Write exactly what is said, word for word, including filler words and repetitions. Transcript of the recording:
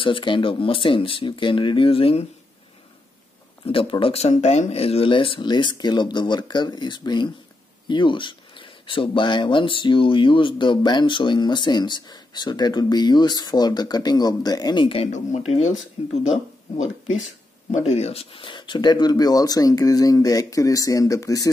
Such kind of machines, you can reducing the production time as well as less scale of the worker is being used. So by once you use the band sawing machines, so that will be used for the cutting of the any kind of materials into the workpiece materials. So that will be also increasing the accuracy and the precision.